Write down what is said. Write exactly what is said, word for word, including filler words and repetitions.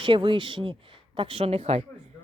Ще вишні. Так що нехай.